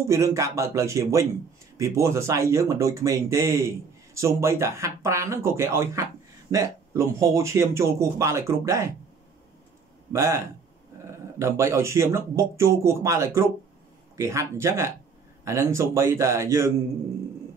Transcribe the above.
ពីរឿងការបើកផ្លូវឈាមវិញ ពីព្រោះសរសៃយើងមិនដូចក្មេងទេ។ សូម្បីតែហាត់ប្រាណហ្នឹងក៏គេឲ្យហាត់នេះលំហូរឈាមចូលខួរក្បាលឲ្យគ្រប់ដែរ បាទ ដើម្បីឲ្យឈាមហ្នឹងបុកចូលខួរក្បាលឲ្យគ្រប់ គេហាត់អញ្ចឹង។ អាហ្នឹងសូម្បីតែយើង